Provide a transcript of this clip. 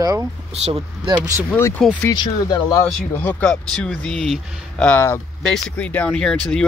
So that's a really cool feature that allows you to hook up to the basically down here into the